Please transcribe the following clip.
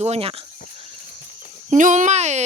Nya. Nymr mar-iq.